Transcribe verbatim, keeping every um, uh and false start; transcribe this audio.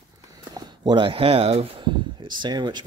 What I have is sandwiched.